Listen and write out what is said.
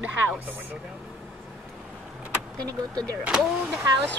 House. Gonna go to their old house.